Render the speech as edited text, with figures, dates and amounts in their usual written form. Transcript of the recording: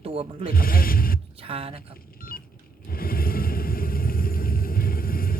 ตัวมันก็เลยทำให้ช้านะครับ